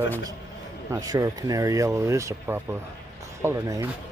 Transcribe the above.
Not sure if canary yellow is the proper color name.